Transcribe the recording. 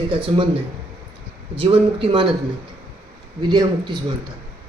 एकाचं म्हणणं आहे. जीवनमुक्ती मानत नाहीत, विदेहमुक्तीच मानतात.